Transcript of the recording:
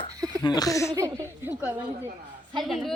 কয় মানে।